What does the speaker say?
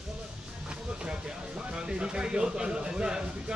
第二届。